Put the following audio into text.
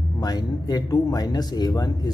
A2 minus A1 is.